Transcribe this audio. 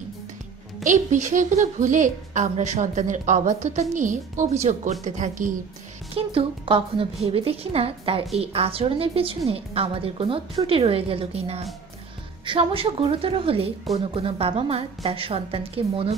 এই বিষয়গুলো ভুলে আমরা সন্তানের অবাধ্যতা নিয়ে অভিযোগ করতে থাকি, কিন্তু কখনো ভেবে দেখি না তার এই আচরণের পেছনে আমাদের কোনো ত্রুটি রয়ে গেল কিনা। সমস্যা গুরুতর হলে কোনো কোনো বাবা মা তার সন্তানকে।